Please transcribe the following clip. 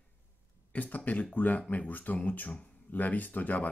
Esta película me gustó mucho, la he visto ya.